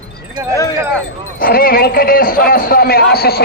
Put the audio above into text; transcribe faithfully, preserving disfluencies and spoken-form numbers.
శ్రీ వెంకటేశ్వర స్వామి ఆశీస్సులు.